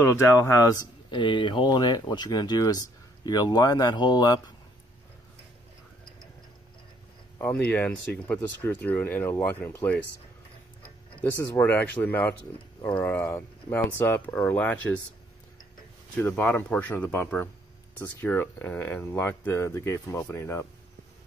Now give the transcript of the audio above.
Little dowel has a hole in it. What you're going to do is you're going to line that hole up on the end so you can put the screw through and it'll lock it in place. This is where it actually mounts up or latches to the bottom portion of the bumper to secure and lock the gate from opening up.